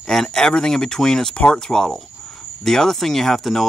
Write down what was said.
And everything in between is part throttle. The other thing you have to know